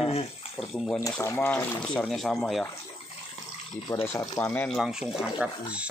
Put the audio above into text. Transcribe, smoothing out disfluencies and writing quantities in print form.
Pertumbuhannya sama, besarnya sama ya. Di pada saat panen langsung angkat.